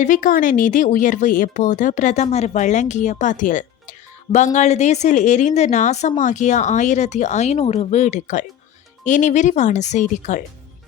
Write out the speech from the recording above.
கல்விக்கான நிதி உயர்வு எப்போது? பிரதமர் வழங்கிய பதில். பங்களாதேஷில் எரிந்து நாசமாகிய 1500 வீடுகள். இனி விரிவான செய்திகள்.